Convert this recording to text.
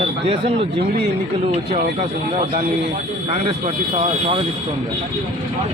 దేశంలో జమిలీ ఎన్నికలు వచ్చే అవకాశం ఉందా? దాన్ని కాంగ్రెస్ పార్టీ స్వాగతిస్తోందా?